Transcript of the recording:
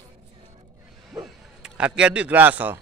Aqui é de graça, ó.